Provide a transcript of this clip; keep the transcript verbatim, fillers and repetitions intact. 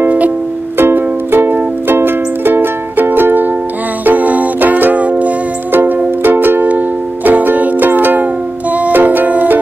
Da da da da. Da da da.